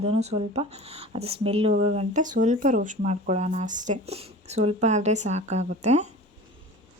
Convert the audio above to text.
ಅದನ್ನು ಸ್ವಲ್ಪ ಅದು ಸ್ಮೆಲ್ ಹೋಗೋ ಗಂಟ ಸ್ವಲ್ಪ ರೋಸ್ಟ್ ಮಾಡ್ಕೊಳ್ಳೋಣ ಅಷ್ಟೇ. ಸ್ವಲ್ಪ ಆದರೆ ಸಾಕಾಗುತ್ತೆ.